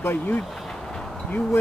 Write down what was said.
But you.